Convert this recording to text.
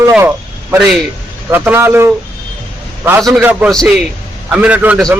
మరి రత్నాలు రాసులుగా పోసి అమ్మినటువంటి.